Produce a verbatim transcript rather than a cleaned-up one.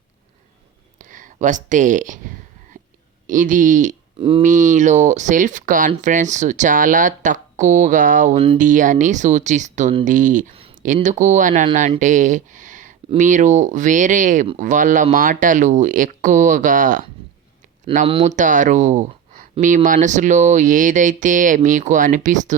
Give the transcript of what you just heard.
వస్తే ఇది మీలో సెల్ఫ్ కాన్ఫిడెన్స్ చాలా తక్కువగా ఉంది అని సూచిస్తుంది. ఎందుకు అని అంటే మీరు వేరే వాళ్ళ మాటలు ఎక్కువగా నమ్ముతారు. మీ మనసులో ఏదైతే మీకు అనిపిస్తుందో.